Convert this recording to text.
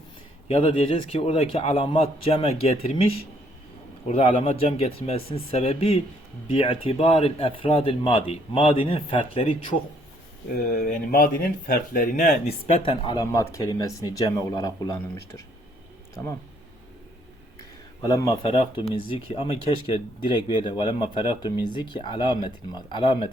Ya da diyeceğiz ki oradaki alamat ceme getirmiş. Orada alamat cem getirmesinin sebebi bi'tibaril efradil madi. Madinin fertleri çok, yani madinin fertlerine nispeten alamat kelimesini ceme olarak kullanılmıştır. Tamam. Velemma feragtu min zikri, ama keşke direkt böyle velemma feragtu min zikri alametil madi. Alamet.